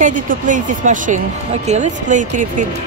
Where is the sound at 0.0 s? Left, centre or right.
Right.